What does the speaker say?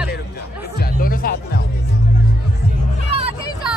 रुक जा, रुक जा, दोनों साथ में आओ।